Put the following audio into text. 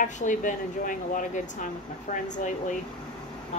Actually been enjoying a lot of good time with my friends lately.